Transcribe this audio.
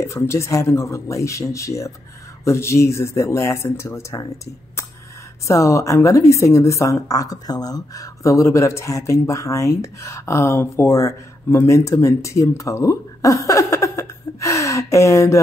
From just having a relationship with Jesus that lasts until eternity. So I'm going to be singing this song a cappella with a little bit of tapping behind for momentum and tempo. And